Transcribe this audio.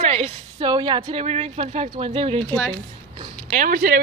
Today we're doing Fun Fact Wednesday. We're doing two things. And today